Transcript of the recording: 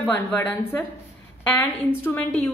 One word answer. An instrument.